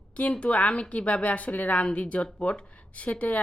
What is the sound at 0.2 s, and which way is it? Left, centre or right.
A woman's voice, left.